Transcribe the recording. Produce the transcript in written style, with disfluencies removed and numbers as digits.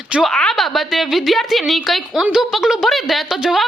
જો આ બાબતે વિદ્યાર્થીની કંઈક ઊંધું પગલું ભરી દે તો જવાબ.